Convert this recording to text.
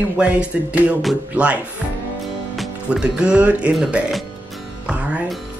Ways to deal with life, with the good and the bad. All right.